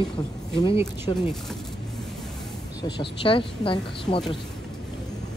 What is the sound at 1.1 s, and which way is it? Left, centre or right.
Speech, centre.